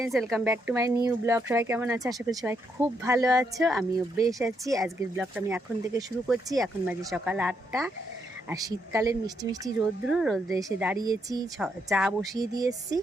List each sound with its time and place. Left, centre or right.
0.0 s speech: centre
3.6 s speech: centre
4.4 s speech: centre
10.1 s speech: centre
10.5 s speech: centre